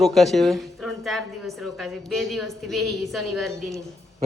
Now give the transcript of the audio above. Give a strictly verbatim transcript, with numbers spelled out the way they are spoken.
રોકાશે હવે? ત્રણ ચાર દિવસ રોકાશે, બે દિવસથી બેહી શનિવાર દીની.